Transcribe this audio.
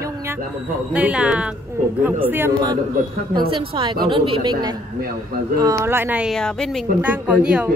Nhung nhá. Đây là hồng xiêm xoài của đơn vị mình này. Loại này bên mình cũng đang có nhiều.